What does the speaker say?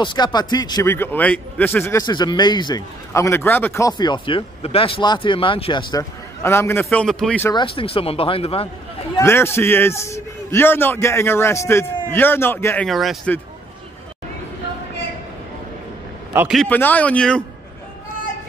Scappaticci, we go, wait, this is amazing. I'm going to grab a coffee off you, the best latte in Manchester, and I'm going to film the police arresting someone behind the van. There she is. You're not getting arrested. You're not getting arrested. I'll keep an eye on you.